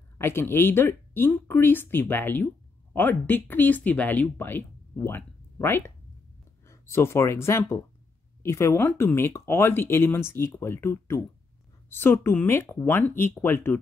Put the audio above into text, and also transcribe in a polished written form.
I can either increase the value or decrease the value by 1, right? So for example, if I want to make all the elements equal to 2, so to make 1 equal to